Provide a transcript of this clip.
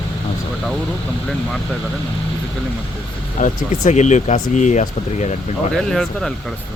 ಹಾಂ sir. But ಅವರು complaint ಮಾಡ್ತಾ ಇದ್ದಾರೆ. ನಾನು ಫಿಸಿಕಲಿ ಮತ್ತೆ ಅಲ್ಲ, ಚಿಕಿತ್ಸೆಗೆ ಎಲ್ಲಿ ಖಾಸಗಿ ಆಸ್ಪತ್ರೆಗೆ ಅಡ್ಮಿಟ್? ಅವ್ರು ಎಲ್ಲಿ ಹೇಳ್ತಾರೆ ಅಲ್ಲಿ ಕಳಿಸ್ತೀವಿ.